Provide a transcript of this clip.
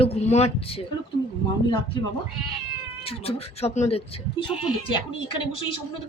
ঘুমাচ্ছে। কেন তুমি ঘুমাওনি রাত্রে বাবা? চুপ চুপ, স্বপ্ন দেখছে। কি স্বপ্ন দেখছে? এখন এখানে বসে এই স্বপ্ন।